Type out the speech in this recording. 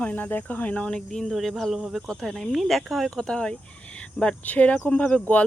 হয় না, দেখা হয় না অনেক দিন ধরে, ভালোভাবে কথা হয় না। এমনি দেখা হয়, কথা হয়, বাট সেরকমভাবে গল্প।